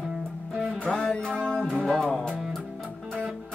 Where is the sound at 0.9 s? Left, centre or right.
Centre.